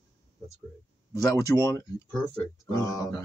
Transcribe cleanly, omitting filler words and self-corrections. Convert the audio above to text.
That's great. Was that what you wanted? Perfect. Okay.